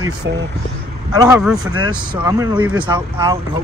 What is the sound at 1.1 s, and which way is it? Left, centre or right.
Speech, centre.